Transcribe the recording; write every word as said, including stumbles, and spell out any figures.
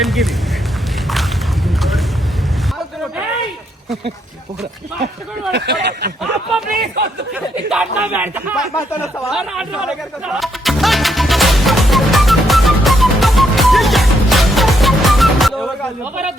మాతో వస్తావా? ఎవరు?